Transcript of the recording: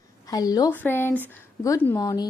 Hello friends, good morning.